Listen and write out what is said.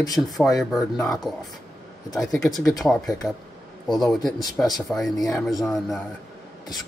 Gibson Firebird knockoff. I think it's a guitar pickup, although it didn't specify in the Amazon description.